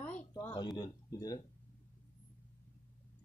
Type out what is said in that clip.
Oh, you did? You did it?